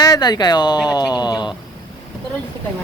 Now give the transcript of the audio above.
된다니까요. 내가 책임져. 떨어질 때까지.